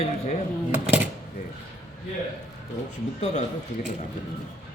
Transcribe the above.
해주세요. 네. 혹시 묻더라도 그게 더 낫거든요.